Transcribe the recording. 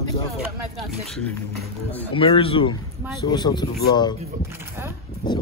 I'm chilling on my boss. Omerizo, so what's up to the vlog?